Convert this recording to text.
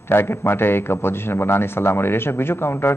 Target માટે એક position બનાવવાની સલાહ મળી રહી છે. બીજું કાઉન્ટર.